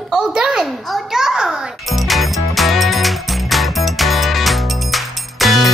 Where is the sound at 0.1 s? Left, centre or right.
Centre.